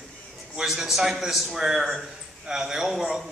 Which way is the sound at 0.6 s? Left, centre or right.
Centre.